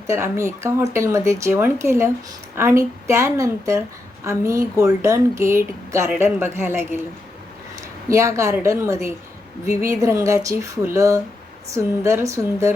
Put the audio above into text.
तर आम्ही एका हॉटेलमध्ये जेवण केलं आणि त्यानंतर आम्ही golden gate garden बघायला गेलो. या गार्डनमध्ये विविध रंगाची फुलं, सुंदर सुंदर.